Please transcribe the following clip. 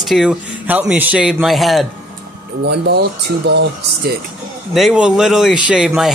To help me shave my head. One ball, two ball, stick. They will literally shave my